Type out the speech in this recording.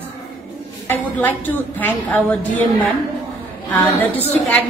I would like to thank our DM ma'am, the district.